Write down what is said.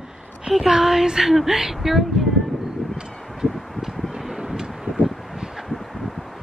Hey guys, here I am.